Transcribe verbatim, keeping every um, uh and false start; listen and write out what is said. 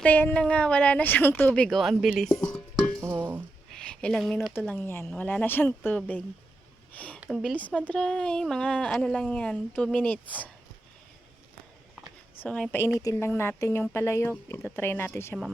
Ayan na nga, wala na siyang tubig. Oh, ang bilis. Oh, ilang minuto lang yan. Wala na siyang tubig. Ang bilis madry. Mga ano lang yan, two minutes. So, ngayon painitin lang natin yung palayok. Ito try natin siya mamaya.